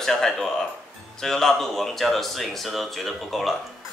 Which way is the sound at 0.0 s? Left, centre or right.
Centre.